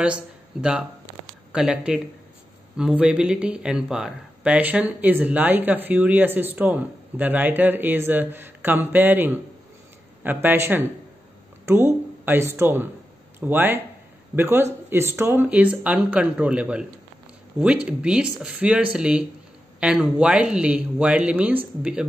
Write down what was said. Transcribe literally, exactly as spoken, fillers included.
The collected movability and power. Passion is like a furious storm. The writer is uh, comparing a passion to a storm. Why? Because a storm is uncontrollable, which beats fiercely and wildly. Wildly means.